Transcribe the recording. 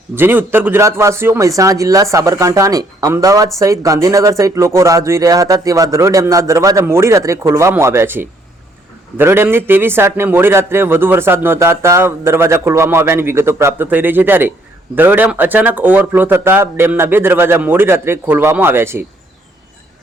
જેની ઉત્તર ગુજરાતવાસીઓ, મહેસાણા જિલ્લા, સાબરકાંઠા અને અમદાવાદ સહિત ગાંધીનગર સહિત લોકો રાહ જોઈ રહ્યા હતા, તેવા ધરોઈ ડેમના દરવાજા મોડી રાત્રે ખોલવામાં આવ્યા છે. ધરોઈ ડેમની 23/8ને મોડી રાત્રે વધુ વરસાદ નોંધાતા દરવાજા ખોલવામાં આવ્યાની વિગતો પ્રાપ્ત થઈ રહી છે. ત્યારે ધરોઈ ડેમ અચાનક ઓવરફ્લો થતા ડેમના બે દરવાજા મોડી રાત્રે ખોલવામાં આવ્યા છે.